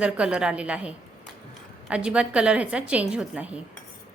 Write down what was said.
Colour आलेला आहे, अजिबात कलर ह्याचा चेंज होत नाही.